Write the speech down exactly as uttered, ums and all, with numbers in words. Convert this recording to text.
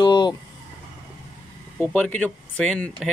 तो ऊपर की जो फैन है।